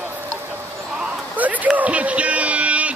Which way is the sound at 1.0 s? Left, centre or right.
Right.